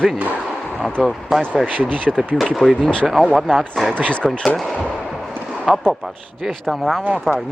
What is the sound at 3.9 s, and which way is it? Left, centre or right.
Speech, left.